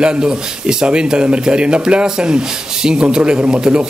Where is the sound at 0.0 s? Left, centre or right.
Centre.